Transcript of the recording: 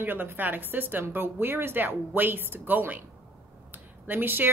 Your lymphatic system, but where is that waste going? Let me share.